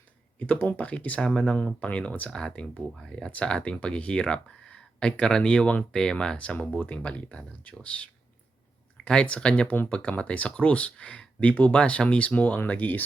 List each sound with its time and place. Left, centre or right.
0.3 s speech: left